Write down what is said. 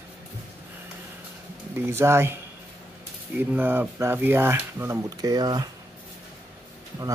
Design in Bravia, nó là một cái nó là.